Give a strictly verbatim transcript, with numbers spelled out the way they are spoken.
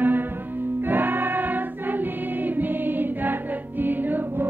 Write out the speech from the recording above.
Kasalimi tatatilugu.